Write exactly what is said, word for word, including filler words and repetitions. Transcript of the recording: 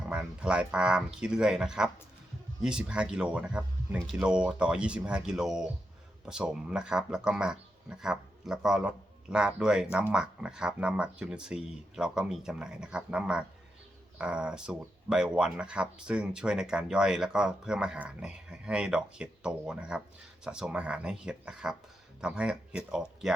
มันทลายปาล์มขี้เลื่อยนะครับ ยี่สิบห้า กิโลนะครับ หนึ่ง กิโลต่อ ยี่สิบห้า กิโล ผสมนะครับ แล้วก็หมักนะครับ แล้วก็ลดราดด้วยน้ำหมักนะครับ น้ำหมักจุลินทรีย์เราก็มีจำหน่ายนะครับ น้ำหมัก สูตรไบวันนะครับ ซึ่งช่วยในการย่อยแล้วก็เพิ่มอาหารให้ดอกเห็ดโตนะครับ สะสมอาหารให้เห็ดนะครับทำให้เห็ดออกยา